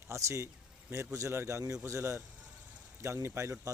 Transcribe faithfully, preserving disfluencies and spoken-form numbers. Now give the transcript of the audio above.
আছি মেহেরপুর জেলার গাংনী উপজেলার গাংনী পাইলট।